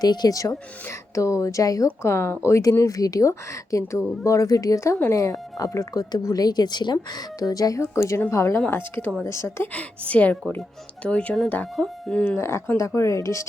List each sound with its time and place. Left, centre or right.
0.0 s speech: left
1.1 s speech: left
2.6 s speech: left
5.9 s a woman's voice: left
7.8 s a woman's voice: left
8.7 s a woman's voice: left
9.2 s a woman's voice: left
9.7 s a woman's voice: left
12.4 s a woman's voice: left